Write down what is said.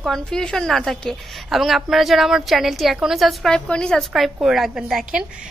Confusion না থাকে। এবং আপনারা যারা আমার চ্যানেলটি এখনও সাবস্ক্রাইব করেনি, সাবস্ক্রাইব করে রাখবেন। দেখেন।